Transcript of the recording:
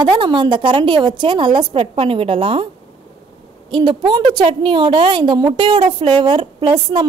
அதை நம்ம அந்த கரண்டியை வச்சே நல்லா ஸ்ப்ரெட் பண்ணி விடலாம். இந்த பூண்டு சட்னியோட இந்த முட்டையோட ஃப்ளேவர் ப்ளஸ் நம்ம